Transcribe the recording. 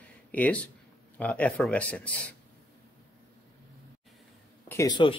is effervescence. Okay, so